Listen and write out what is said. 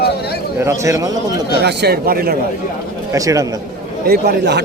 রাজশাহীর মাল না কোন? রাজশাহীর পারিলার মাল। কাশিডাঙ্গা। এই পারিলা।